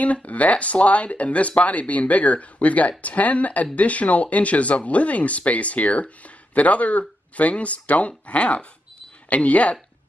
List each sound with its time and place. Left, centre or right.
0.0 s speech: left